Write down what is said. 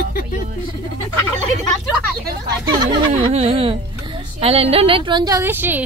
Hais los nrog neb rua ncauj tib si.